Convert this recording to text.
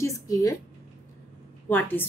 It is clear what is